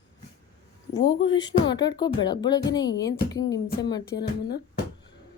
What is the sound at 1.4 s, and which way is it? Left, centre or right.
Speech, centre.